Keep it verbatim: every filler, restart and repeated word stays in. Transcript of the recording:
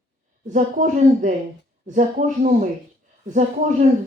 За кожен день, за кожну мить, за кожен.